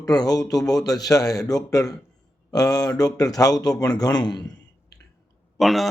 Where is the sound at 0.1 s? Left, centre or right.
Left.